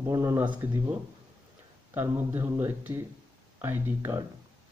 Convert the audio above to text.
বর্ণনা আজকে দিব। তার মধ্যে হলো একটি আইডি কার্ড।